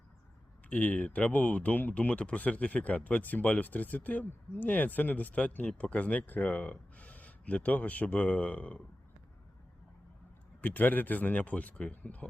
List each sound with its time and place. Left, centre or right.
0.7 s speech: left
10.6 s speech: left